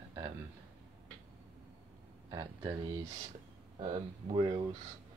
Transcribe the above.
At Denny's wheels.